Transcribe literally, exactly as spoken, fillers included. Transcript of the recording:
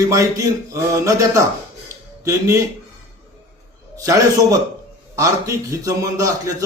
माहिती अ, न देता त्यांनी शाळेसोबत आर्थिक हितसंबंध असल्याचं.